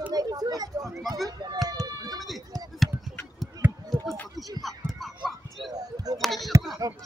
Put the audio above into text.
Tu m'as vu? Allez, viens m'aider. Touche pas.